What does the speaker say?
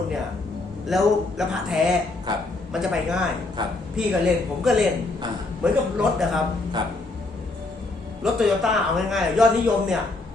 เนี่ย แล้วพระแท้ ครับ มันจะไปง่าย ครับ พี่ก็เล่นผมก็เล่น อ่า เหมือนกับรถนะครับ ครับ รถโตโยต้าเอาง่ายๆยอดนิยมเนี่ย